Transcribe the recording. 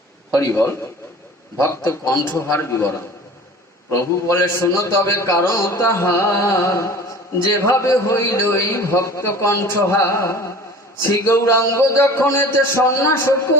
হরিবল। ভক্ত কণ্ঠহার বিবরণ। প্রভু বলে শোনো তবে কারণ তাহার, যেভাবে হইল এই ভক্ত কণ্ঠহার। শ্রী গৌরাঙ্গ যখন এতে সন্ন্যাস।